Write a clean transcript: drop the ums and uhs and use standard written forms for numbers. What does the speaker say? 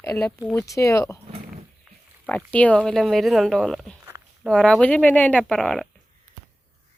അല്ല പൂച്ചയോ പട്ടിയോ വല്ലതും വരുന്നുണ്ടോയെന്ന്. ഡോറാബുജി പിന്നെ അതിന്റെ അപ്പുറമാണ്.